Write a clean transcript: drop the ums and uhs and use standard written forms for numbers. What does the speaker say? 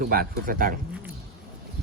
ทุกบาททุกสตางค์